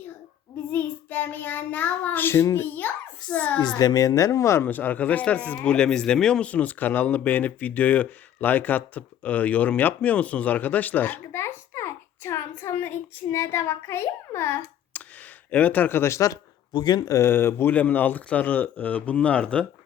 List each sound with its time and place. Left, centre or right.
0.7 s child singing: left
2.4 s a child's voice: left
3.3 s speech: left
4.1 s speech: left
4.6 s speech: left
5.7 s speech: centre
6.4 s speech: left
11.3 s a sound: left
13.3 s a child's voice: left
14.9 s a sound: left
15.4 s speech: left
15.9 s speech: left
17.2 s speech: left
17.7 s speech: left